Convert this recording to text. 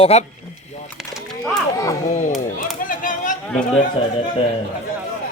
ครับ โอ้โห น้องเดือนใสได้แต้ม